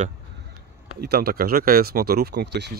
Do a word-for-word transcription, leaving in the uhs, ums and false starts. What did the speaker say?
I tam taka rzeka jest, motorówką ktoś idzie.